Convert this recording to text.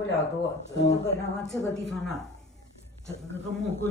不了多，这个然后这个地方呢，这个木棍。